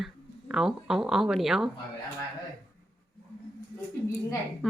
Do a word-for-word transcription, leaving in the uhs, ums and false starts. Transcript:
เอาเอาเอาวันนี้เอา ปล่อยไปแล้วมาเลย บินได้